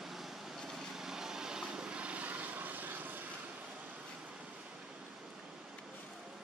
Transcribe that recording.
(no speech)